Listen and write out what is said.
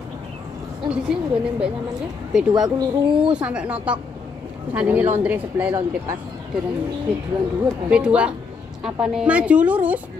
Nanti sih nggone mbak sampean ki? B2 aku lurus sampai notok. Sandinge laundry, sebelah laundry pas. Daerah B2 dhuwur. B2 Apane? Maju lurus.